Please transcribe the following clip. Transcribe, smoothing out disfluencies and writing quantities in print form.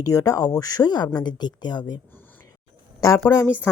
ভিডিওটা অবশ্যই আপনাদের দেখতে হবে। তারপরে আমি।